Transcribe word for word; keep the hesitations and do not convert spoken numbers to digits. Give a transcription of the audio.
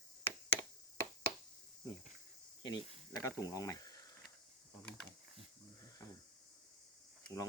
นี่แค่นี้แล้วก็ถุงรองใหม่ ครับผม ถุงรอง